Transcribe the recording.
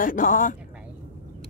Đó.